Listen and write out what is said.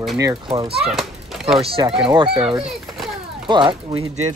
Near close to first, second, or third. But we did